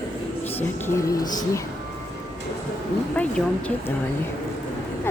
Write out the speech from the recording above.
Всякі різні. Ну, пойдемте далі.